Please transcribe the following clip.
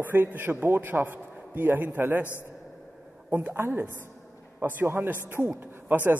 Prophetische Botschaft, die er hinterlässt. Und alles, was Johannes tut, was er